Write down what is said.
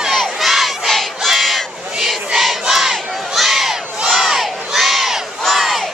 I say blue, you say white. Blue, white, blue, white.